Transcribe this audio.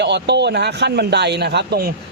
ออโต้นะฮะขั้นบันไดนะครับ ตรง